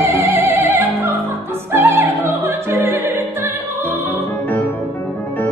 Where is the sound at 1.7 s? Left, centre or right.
Right.